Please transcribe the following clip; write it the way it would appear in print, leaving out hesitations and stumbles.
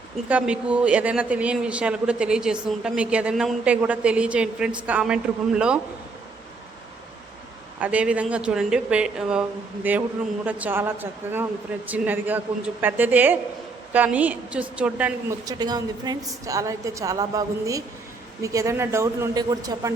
ఇంకా మీకు ఏదైనా తెలియని విషయాలు కూడా తెలియజేస్తూ ఉంటాం. మీకు ఏదైనా ఉంటే కూడా తెలియజేయండి ఫ్రెండ్స్ కామెంట్ రూపంలో. అదేవిధంగా చూడండి, దేవుడి రూమ్ కూడా చాలా చక్కగా ఉంది ఫ్రెండ్స్. చిన్నదిగా కొంచెం పెద్దదే కానీ చూడడానికి ముచ్చటగా ఉంది ఫ్రెండ్స్. చాలా అయితే చాలా బాగుంది. మీకు ఏదైనా డౌట్లు ఉంటే కూడా చెప్పండి.